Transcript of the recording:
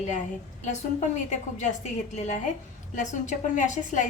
आहे. लसूण पण मी इथे खूप जास्ती घेतलेला आहे. लसूणचे पण मी असे स्लाइस.